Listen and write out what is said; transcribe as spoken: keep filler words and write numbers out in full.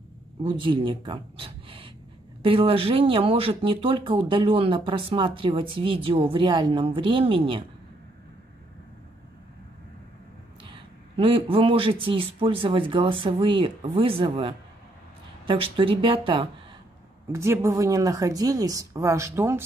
будильника. Приложение может не только удаленно просматривать видео в реальном времени, но и вы можете использовать голосовые вызовы. Так что, ребята, где бы вы ни находились, ваш дом